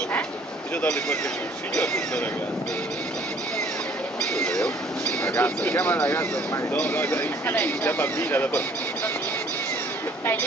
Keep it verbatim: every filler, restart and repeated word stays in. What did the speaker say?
Eh? Bisogna darle qualche consiglio a questa ragazza. Ragazza, chiama ragazza ormai. No, no, dai, la bambina, la bambina. La bambina. Dai.